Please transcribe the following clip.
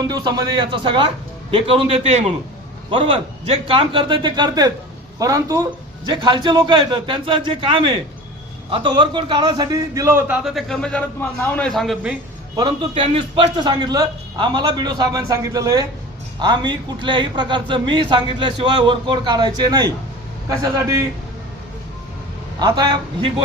दिवसामध्ये याचा सगळा हे करून देते म्हणून, बरोबर. जे काम करते ते करतेत, परंतु जे खालचे लोक आहेत त्यांचं जे काम आहे, आता वर्कआउट काढायसाठी दिलं होतं. आता ते कर्मचाऱ्याचं तुम्हाला नाव नाही सांगत मी, परंतु त्यांनी स्पष्ट सांगितलं आम्हाला, बीडीओ साहेबांनी सांगितलेलं आहे, आम्ही कुठल्याही प्रकारचं मी सांगितल्याशिवाय वर्कआउट काढायचे नाही. कशासाठी? आता ही गोष्ट.